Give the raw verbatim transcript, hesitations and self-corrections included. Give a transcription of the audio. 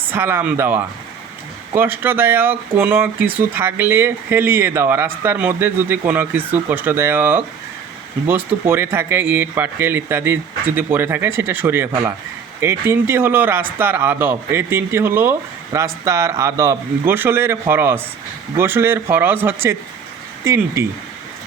সালাম দেওয়া, কষ্টদায়ক কোনো কিছু থাকলে ফেলিয়ে দেওয়া। রাস্তার মধ্যে যদি কোনো কিছু কষ্টদায়ক বস্তু পড়ে থাকে, ইট, পাটকেল ইত্যাদি যদি পড়ে থাকে, সেটা সরিয়ে ফেলা। এই তিনটি হলো রাস্তার আদব। এই তিনটি হলো রাস্তার আদব। গোসলের ফরজ। গোসলের ফরজ হচ্ছে তিনটি।